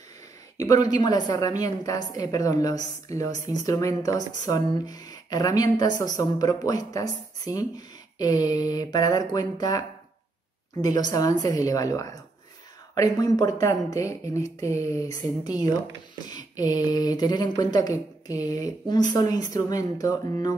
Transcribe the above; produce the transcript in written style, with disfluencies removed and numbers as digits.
Y por último, las herramientas, perdón, los instrumentos son herramientas o son propuestas, ¿sí? Para dar cuenta de los avances del evaluado. Ahora es muy importante en este sentido tener en cuenta que un solo instrumento no